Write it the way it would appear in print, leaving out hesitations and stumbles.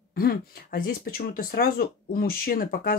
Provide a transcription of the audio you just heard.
А здесь почему-то сразу у мужчины показывают.